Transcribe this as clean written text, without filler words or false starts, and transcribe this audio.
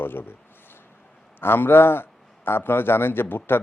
সহযোগে। আমরা, আপনারা জানেন যে ভুট্টার।